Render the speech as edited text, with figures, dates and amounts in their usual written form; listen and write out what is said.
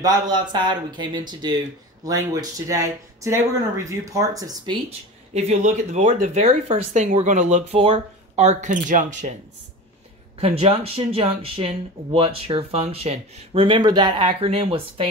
Bible outside. We came in to do language today. Today we're going to review parts of speech. If you look at the board, the very first thing we're going to look for are conjunctions. Conjunction, junction, what's your function? Remember that acronym was